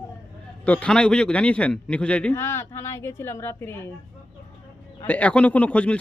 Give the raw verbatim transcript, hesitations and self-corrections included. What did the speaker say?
তো থানায় অভিযোগ জানিয়েছেন নিখোঁজ আইডি? হ্যাঁ, থানায় গেছিলাম রাত্রে। তো এখনও কোনো খোঁজ মিলছে?